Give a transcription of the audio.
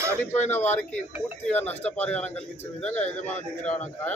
చనిపోయిన వారికి పూర్తిగా నష్టపరిహారం కలిగించే విధంగా యజమాని దిగి రావడం ఖాయం.